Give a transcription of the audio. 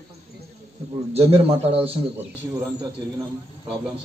ఇప్పుడు జమీర్ మాట్లాడాల్సింది. ఊరంతా తిరిగినాం, ప్రాబ్లమ్స్.